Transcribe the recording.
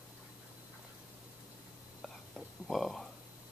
Whoa.